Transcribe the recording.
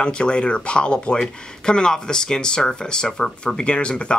Pedunculated or polypoid coming off of the skin surface. So for beginners in pathology,